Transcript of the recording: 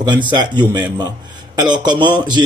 Konprann sa yo menm. Alò, kòman.